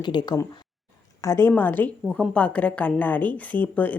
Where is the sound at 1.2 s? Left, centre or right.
Left.